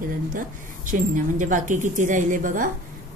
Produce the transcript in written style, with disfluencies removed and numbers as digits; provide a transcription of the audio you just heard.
केल्यानंतर 0, म्हणजे बाकी किती राहिले बघा.